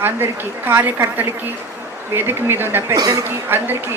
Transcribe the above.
అందరికీ, కార్యకర్తలకి, వేదిక మీద ఉన్న పెద్దలకి అందరికీ.